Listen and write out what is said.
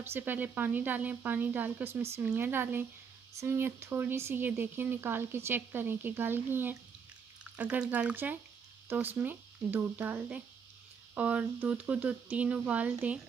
सबसे पहले पानी डालें, पानी डाल के उसमें सेवइयाँ डालें। सेवइयाँ थोड़ी सी ये देखें, निकाल के चेक करें कि गल गई हैं। अगर गल जाए तो उसमें दूध डाल दें और दूध को 2-3 उबाल दें।